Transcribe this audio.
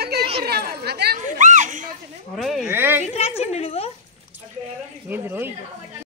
ఇట్లా చిన్ను నువ్వు. ఏంది రోయ్?